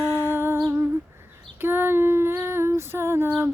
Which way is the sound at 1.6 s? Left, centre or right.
Right.